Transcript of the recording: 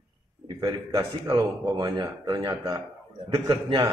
Diverifikasi kalau umpamanya ternyata dekatnya.